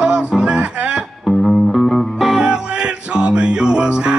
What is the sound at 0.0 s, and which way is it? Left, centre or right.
Music, right.